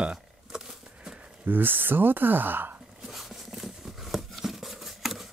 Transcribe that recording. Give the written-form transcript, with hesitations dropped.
嘘だ。